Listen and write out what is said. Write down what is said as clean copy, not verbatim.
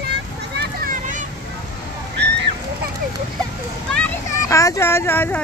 आ जाओ आ जाओ आ जाओ।